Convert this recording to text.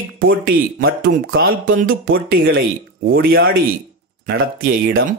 போட்டி மற்றும் கால்பந்து போட்டிகளை ஓடியாடி நடத்திய இடம்.